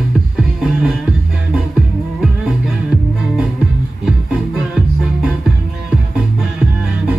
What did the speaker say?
Terimalah kadoku buat kamu yang ku persembahkan lewat lagu.